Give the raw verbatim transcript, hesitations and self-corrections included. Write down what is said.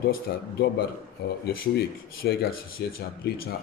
Dosta dobar, još uvijek svega se sjeća, priča.